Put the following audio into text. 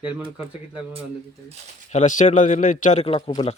त्याला म्हणून खर्च किती लागला अंदाजे त्याला? ह्याला शेडला लय 4-1 लाख रुपये लागतात.